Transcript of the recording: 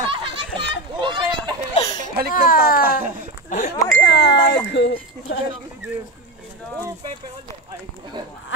Halik ng papa. Gago. Oh, Pepe ulit.